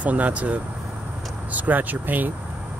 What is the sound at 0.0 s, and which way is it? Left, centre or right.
Speech, right.